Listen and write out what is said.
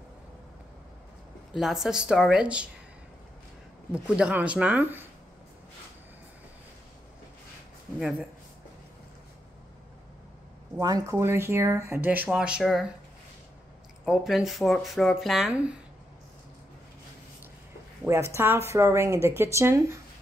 Lots of storage. Beaucoup de rangement. We have one cooler here, a dishwasher, open floor plan. We have tile flooring in the kitchen.